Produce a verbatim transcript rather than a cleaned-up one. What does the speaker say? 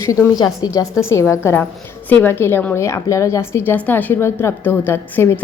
तुम्ही जास्तीत जास्त सेवा करा. सेवा केल्यामुळे आपल्याला जास्तीत जास्त आशीर्वाद प्राप्त होतात. सेवेचा.